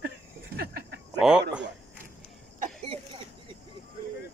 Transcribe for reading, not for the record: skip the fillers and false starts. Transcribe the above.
Oh.